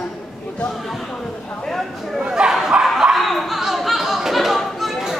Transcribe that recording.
Well, don't go to the.